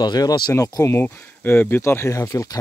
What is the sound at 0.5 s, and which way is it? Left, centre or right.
Speech, left.